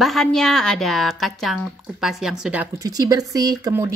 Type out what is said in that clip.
Bahannya ada kacang kupas yang sudah aku cuci bersih, kemudian